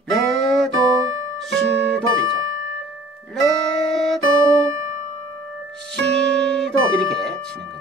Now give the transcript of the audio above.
레, 도, 시, 도 되죠. 레, 도, 시, 도 이렇게 치는 거죠.